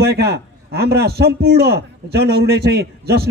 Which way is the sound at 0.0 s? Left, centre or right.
Right.